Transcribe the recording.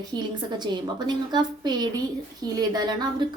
Healings ഒക്കെ ചെയ്യുമ്പോൾ. അപ്പോൾ നിങ്ങൾക്ക് ആ പേടി ഹീൽ ചെയ്താലാണ് അവർക്ക്.